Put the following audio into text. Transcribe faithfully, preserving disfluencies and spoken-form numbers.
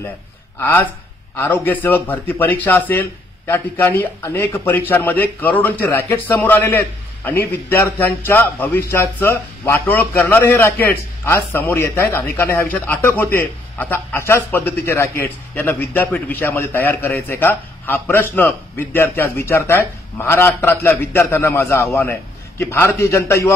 आहे. आज आरोग्यसेवक भरती परीक्षा असेल, त्या ठिकाणी अनेक परीक्षांमध्ये करोडोंचे रॅकेट समोर आलेले आहेत आणि विद्यार्थ्यांच्या भविष्याचं वाटोळ करणारे हे रॅकेट्स आज समोर येत आहेत. अनेकांना ह्या विषयात अटक होते. आता अशाच पद्धतीचे रॅकेट्स यांना विद्यापीठ विषयामध्ये तयार करायचे का, हा प्रश्न विद्यार्थी आज विचारतायत. महाराष्ट्रातल्या विद्यार्थ्यांना माझं आव्हान आहे की भारतीय जनता युवा.